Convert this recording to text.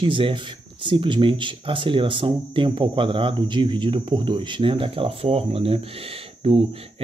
XF, simplesmente aceleração tempo ao quadrado dividido por 2, né? Daquela fórmula, né? Do